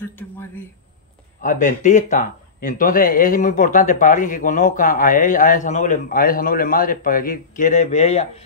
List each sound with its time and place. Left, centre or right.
1.4 s speech: left